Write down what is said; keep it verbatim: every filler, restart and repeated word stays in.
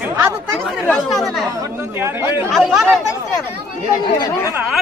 ಅದು ತೆಗಿಸ್ರಿ ಫಸ್ಟ್ ಅದನ್ನ. ಅದು ಬಾಗಿಲು ತೆಗಿಸ್ರಿ ಅದನ್ನ.